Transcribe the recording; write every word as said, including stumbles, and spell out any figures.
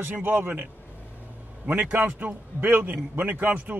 Involved in it. When it comes to building, when it comes to